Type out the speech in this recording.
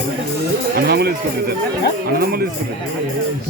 అన్నదమ్ములు తీసుకుంటారు ఇద్దరు, అన్నదమ్ములు తీసుకుంటారు.